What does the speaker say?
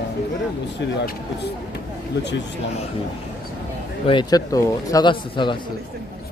Twitter, you'll see it's literally just long. Wait, ちょっと探す探す。